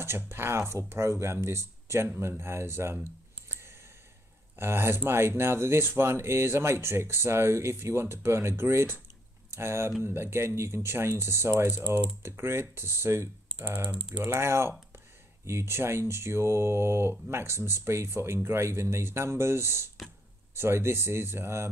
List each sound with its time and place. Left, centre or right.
0.0 s speech: right
2.4 s a sound: right
4.6 s speech: right